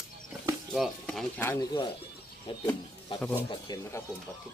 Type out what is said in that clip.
ก็หางช้างนี่ก็ให้ปุ่มปัด ครับผม ปัดเข็มนะครับผมปัดทุก